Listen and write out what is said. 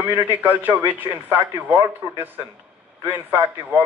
Community culture which in fact evolved through dissent to in fact evolve.